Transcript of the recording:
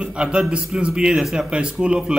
Other discipline भी है, जैसे आपका स्कूल ऑफ।